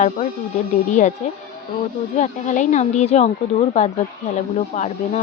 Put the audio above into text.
তারপরে টুদের দেরি আছে। তো তোজো একটা খেলাই নাম দিয়েছে অঙ্ক দৌড়, বাদ বাকি খেলাগুলো পারবে না।